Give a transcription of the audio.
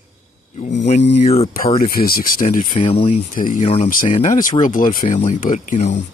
When you're part of his extended family, you know what I'm saying? Not his real blood family, but, you know,